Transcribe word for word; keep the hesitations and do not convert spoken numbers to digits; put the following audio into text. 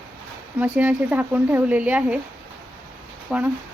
Machine अशी झाकून ठेवलेली आहे, पण.